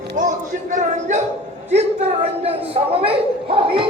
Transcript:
तो चित्तरंजन, चित्तरंजन समवेत मी.